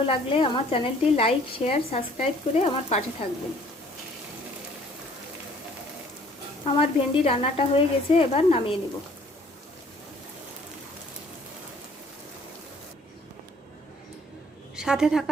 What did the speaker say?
লাগলে আমার চ্যানেলটি like, share, subscribe করে আমার পাশে থাকবেন। আমার ভেন্ডি রান্নাটা হয়ে গেছে, এবার নামিয়ে নেব। সাথে থাকা।